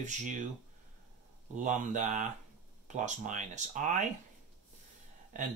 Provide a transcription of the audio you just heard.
Gives you lambda plus minus I. And